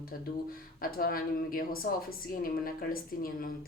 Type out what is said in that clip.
ಅಥವಾ ನಿಮಗೆ ಹೊಸ ಆಫೀಸ್ಗೆ ನಿಮ್ಮನ್ನು ಕಳಿಸ್ತೀನಿ ಅನ್ನುವಂಥದ್ದು.